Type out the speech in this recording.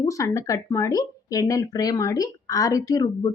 ಸಣ್ಣ ಕಟ್ ಮಾಡಿ ಎಣ್ಣೆಲಿ ಫ್ರೈ ಮಾಡಿ ಆ ರೀತಿ ರುಬ್ಬಿಟ್ಟು.